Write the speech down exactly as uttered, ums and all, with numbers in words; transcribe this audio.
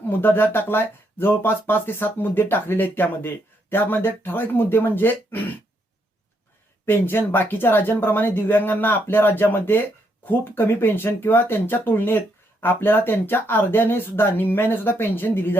मुद्दा त्यात टाकलाय. जवळपास पाच ते सात मुद्दे टाकलेले आहेत त्यामध्ये. त्यामध्ये ठराविक मुद्दे म्हणजे पेन्शन. बाकीच्या राज्यांप्रमाणे दिव्यांगांना आपल्या राज्यामध्ये खूप कमी पेन्शन किंवा त्यांच्या तुलनेत आपल्याला त्यांच्या अर्ध्याने सुद्धा, निम्म्याने सुद्धा पेन्शन दिली जाते.